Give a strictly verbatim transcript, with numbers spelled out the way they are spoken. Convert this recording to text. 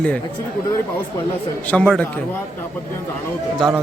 Actually कुठेतरी पाऊस पडला असेल. शंभर टक्के. गारवा त्या पद्धतीने जाणवतो. जाणवतं.